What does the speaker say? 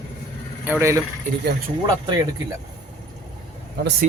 എവിടെയെങ്കിലും ഇരിക്കാം, ചൂട് അത്രയും എടുക്കില്ല. അവിടെ.